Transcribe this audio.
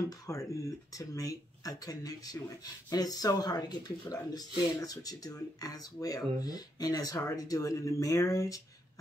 Important to make a connection with. And it's so hard to get people to understand that's what you're doing as well. And it's hard to do it in a marriage.